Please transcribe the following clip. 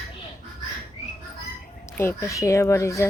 এই পাশে আবার এই যে।